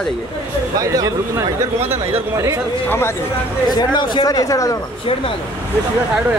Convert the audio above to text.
जाइए। भाई इधर घुमा ना, इधर घुमा सर, हम आ जाइए। शेड में आओ, सर ये साइड आ जाओ ना, शेड में आ जाओ, ये सीधा साइड हो।